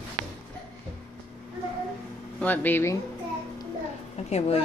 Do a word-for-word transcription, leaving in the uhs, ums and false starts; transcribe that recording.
What, baby? I can't believe.